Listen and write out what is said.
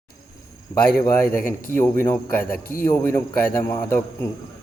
বাইরে ভাই দেখেন কি অভিনব কায়দা, কি অভিনব কায়দা মাদক।